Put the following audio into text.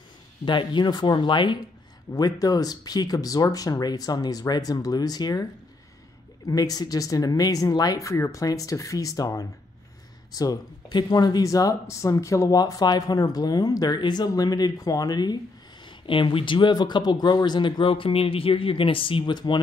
That uniform light with those peak absorption rates on these reds and blues here makes it just an amazing light for your plants to feast on. So pick one of these up, Slim Killawatt 500 Bloom. There is a limited quantity, and we do have a couple growers in the grow community here. You're gonna see with one